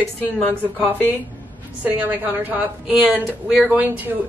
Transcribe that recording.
16 mugs of coffee sitting on my countertop, and we are going to